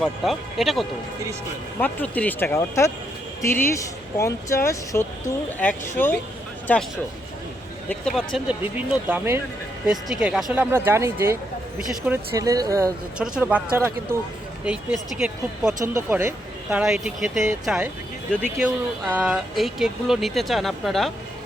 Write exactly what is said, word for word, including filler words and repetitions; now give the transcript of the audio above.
খাবারটা এটা কত? তিরিশ করে। মাত্র তিরিশ টাকা, অর্থাৎ তিরিশ, পঞ্চাশ, সত্তর, একশো, চারশো। দেখতে পাচ্ছেন যে বিভিন্ন দামের পেস্ট্রি কেক। আসলে আমরা জানি যে বিশেষ করে ছেলে আহ, ছোট ছোট বাচ্চারা কিন্তু এই পেস্ট্রি কেক খুব পছন্দ করে, তারা এটি খেতে চায়। যদি কেউ আহ, এই কেকগুলো নিতে চান আপনারা।